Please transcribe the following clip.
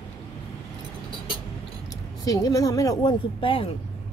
สิ่งที่มันทำให้เราอ้วนคือแป้ง